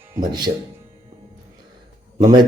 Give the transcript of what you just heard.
മനുഷ്യർ. നമ്മെ.